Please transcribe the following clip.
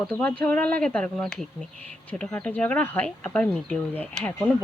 কতবার ঝগড়া লাগে তার কোনো ঠিক নেই। ছোটোখাটো ঝগড়া হয়, আবার মিটেও যায়। হ্যাঁ, কোনো।